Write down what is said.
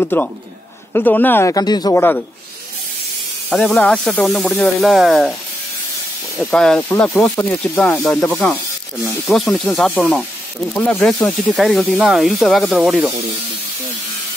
இழுத்துரும். இழுத்த உடனே கண்டினியூஸாக ஓடாது. அதே போல் ஆக்சிடென்ட்டை வந்து முடிஞ்ச வரையில் ஃபுல்லாக க்ளோஸ் பண்ணி வச்சுட்டு தான் இந்த பக்கம் க்ளோஸ் பண்ணி வச்சு தான் ஸ்டார்ட் பண்ணணும். நீங்கள் ஃபுல்லாக பிரேக்ஸ் வச்சுட்டு கயிறு இழுத்தீங்கன்னா இழுத்த வேகத்தில் ஓடிடும்.